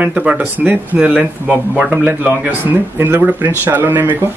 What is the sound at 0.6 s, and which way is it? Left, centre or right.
Speech, centre.